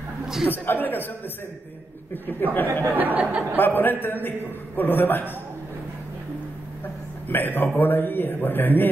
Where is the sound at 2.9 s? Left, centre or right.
Right.